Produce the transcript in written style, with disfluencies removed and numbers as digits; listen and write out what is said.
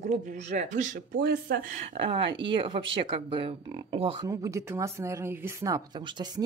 Сугробы уже выше пояса, и вообще как бы, ох, ну будет у нас, наверное, и весна, потому что снег.